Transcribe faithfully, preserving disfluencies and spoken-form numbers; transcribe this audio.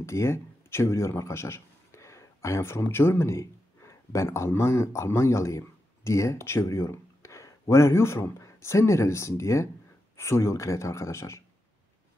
Diye çeviriyorum arkadaşlar. I am from Germany. Ben Alman Almanyalıyım diye çeviriyorum. Where are you from? Sen nerelisin diye soruyor Greta arkadaşlar.